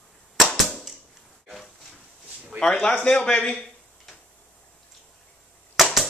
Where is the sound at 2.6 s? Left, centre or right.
Centre.